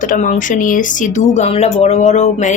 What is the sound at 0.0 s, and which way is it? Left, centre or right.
A woman's voice, left.